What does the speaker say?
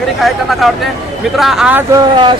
नागरिक आहे, त्यांना काय वाटते? मित्रा, आज